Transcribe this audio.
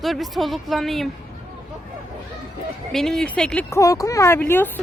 Dur bir soluklanayım. Benim yükseklik korkum var biliyorsun.